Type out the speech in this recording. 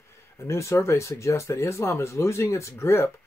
A new survey suggests that Islam is losing its grip.